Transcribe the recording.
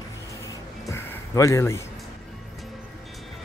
Olha ele aí.